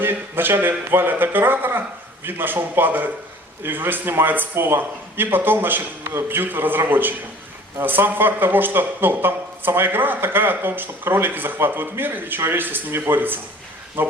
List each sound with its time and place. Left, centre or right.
0.0 s speech: right